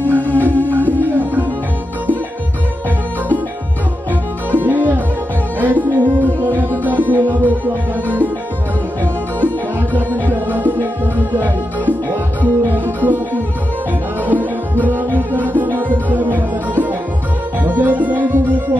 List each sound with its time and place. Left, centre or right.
0.4 s music: right
4.5 s music: right